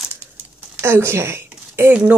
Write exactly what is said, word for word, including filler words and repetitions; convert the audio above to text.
Okay, ignore.